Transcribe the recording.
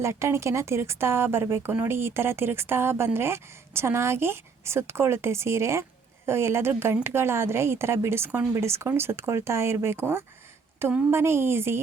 ಲಟ್ಟಣಿಗೆನ ತಿರುಗಿಸ್ತಾ ಬರಬೇಕು. ನೋಡಿ, ಈ ಥರ ತಿರುಗಿಸ್ತಾ ಬಂದರೆ ಚೆನ್ನಾಗಿ ಸುತ್ಕೊಳ್ಳುತ್ತೆ ಸೀರೆ. ಸೊ ಎಲ್ಲಾದರೂ ಗಂಟುಗಳಾದರೆ ಈ ಥರ ಬಿಡಿಸ್ಕೊಂಡು ಬಿಡಿಸ್ಕೊಂಡು ಸುತ್ಕೊಳ್ತಾ ಇರಬೇಕು. ತುಂಬಾ ಈಸಿ.